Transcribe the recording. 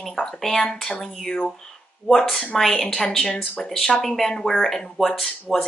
Of the ban, telling you what my intentions with the shopping ban were and what was